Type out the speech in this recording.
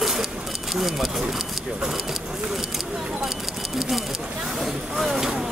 중국 맛집.